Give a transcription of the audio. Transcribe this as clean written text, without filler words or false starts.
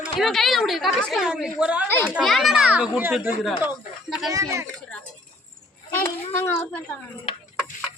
இவன் கையில விடு, கபிஸ் கையில விடு. ஏய், ஏன்டா? அங்க கொடுத்துட்டு இருக்கிற. இந்த கபிஸ் கையில. ஏய், வாங்க, ஒரு பேர் தாங்க.